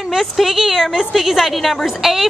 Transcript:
Miss Piggy here. Miss Piggy's ID number is A.